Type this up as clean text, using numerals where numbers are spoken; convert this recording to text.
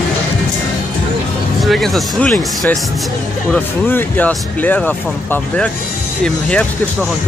Das ist übrigens das Frühlingsfest oder Frühjahrsplärrer von Bamberg. Im Herbst gibt es noch ein